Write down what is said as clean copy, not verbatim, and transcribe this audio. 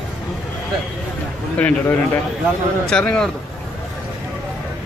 ഒരു മിനിറ്റ്, ഒരു മിനിറ്റ്. ചേട്ടൻ നിങ്ങൾ.